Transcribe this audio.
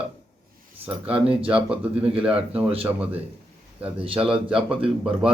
सरकारने ज्या पद्धतीने गेल्या 8-9 वर्षामध्ये या देशाला ज्या पद्धतीने बर्बाद.